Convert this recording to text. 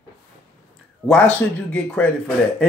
Why should you get credit for that?